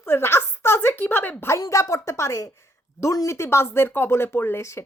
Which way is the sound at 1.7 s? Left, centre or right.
Left.